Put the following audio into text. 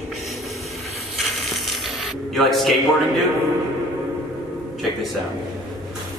You like skateboarding, dude? Check this out.